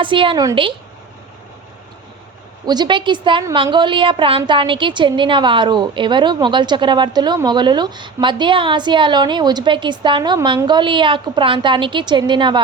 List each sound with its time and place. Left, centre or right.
0.0 s a woman's voice: right
2.6 s a woman's voice: centre